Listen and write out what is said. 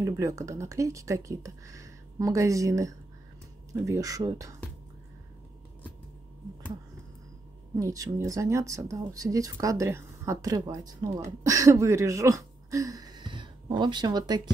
Люблю я, когда наклейки какие-то магазины вешают. Нечем мне заняться, да, вот сидеть в кадре, отрывать. Ну ладно, вырежу. В общем, вот такие.